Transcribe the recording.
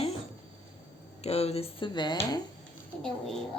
Gövdesi ve Hadi uyuyor.